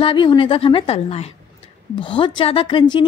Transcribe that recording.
गुलाबी होने तक हमें तलना है। बहुत ज़्यादा क्रंची।